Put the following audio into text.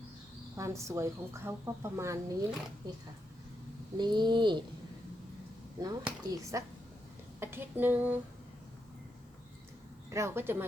ความสวยของเขาก็ประมาณนี้นะนี่ค่ะ นี่ เนาะอีกสัก อาทิตย์หนึ่ง เราก็จะมา